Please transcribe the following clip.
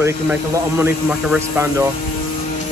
They can make a lot of money from like a wristband or